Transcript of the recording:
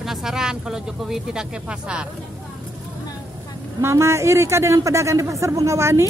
Penasaran kalau Jokowi tidak ke pasar. Mama iri kah dengan pedagang di Pasar Bongawani?